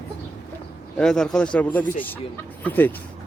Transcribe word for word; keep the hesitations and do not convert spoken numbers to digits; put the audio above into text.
Evet arkadaşlar, burada bir Susek.